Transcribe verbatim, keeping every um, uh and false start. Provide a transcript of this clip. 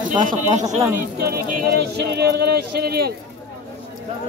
Pasok, pasok lang.